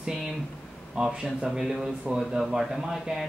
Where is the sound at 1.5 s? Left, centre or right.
Centre.